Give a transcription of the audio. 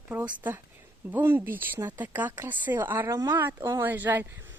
Просто бомбічна, така красива. Аромат, ой, жаль.